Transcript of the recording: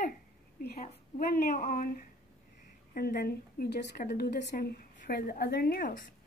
We have one nail on, and then we just gotta do the same for the other nails.